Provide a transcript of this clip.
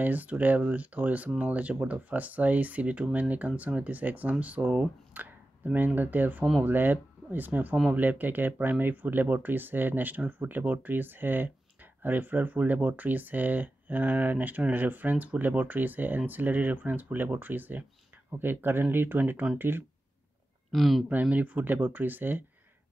Guys, today I will throw you some knowledge about the FSSAI CB2 mainly concerned with this exam. So the main करते हैं form of lab. इसमें form of lab क्या क्या है? Primary food laboratories है, national food laboratories है, referral food laboratories है, national reference food laboratories है, ancillary reference food laboratories है। Okay, currently 2020 primary food laboratories है।